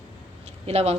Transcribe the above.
ఇలా.